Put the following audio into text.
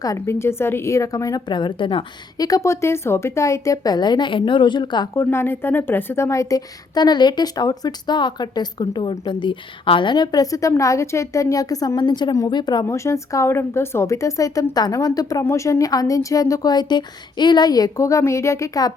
కనిపించేశారు ఈ రకమైన ప్రవర్తన. ఇకపోతే శోభిత అయితే పెళ్ళైన ఎన్నో రోజులు కాకుండానే తను ప్రస్తుతం అయితే తన లేటెస్ట్ అవుట్ఫిట్స్తో ఆకట్టేసుకుంటూ ఉంటుంది. అలానే ప్రస్తుతం నాగ చైతన్యకి సంబంధించిన మూవీ ప్రమోషన్స్ కావడంతో శోభిత సైతం తన వంతు ప్రమోషన్ని అందించేందుకు అయితే ఇలా ఎక్కువగా మీడియాకి.